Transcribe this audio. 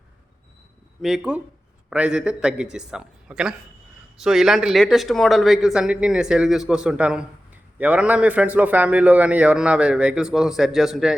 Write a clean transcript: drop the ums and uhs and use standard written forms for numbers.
మీకు ప్రైస్ అయితే తగ్గించిస్తాం, ఓకేనా? సో ఇలాంటి latest model vehicles అన్నింటినీ నేను సేల్కి తీసుకొస్తుంటాను. ఎవరన్నా మీ ఫ్రెండ్స్లో, ఫ్యామిలీలో కానీ ఎవరన్నా వెహికల్స్ కోసం సెర్చ్ చేస్తుంటే.